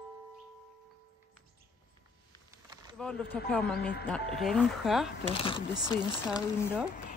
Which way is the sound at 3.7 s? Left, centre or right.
Left.